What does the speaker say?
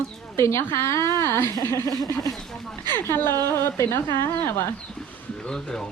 ตื่นแล้วค่ะ ฮัลโหล ตื่นแล้วค่ะ ဝႃႈ။